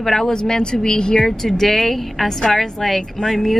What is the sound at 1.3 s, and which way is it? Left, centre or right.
A woman's voice, centre.